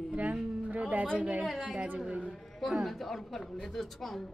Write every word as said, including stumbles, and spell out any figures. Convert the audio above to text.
राम्रो दाजुभाइ दाजुबहिनी।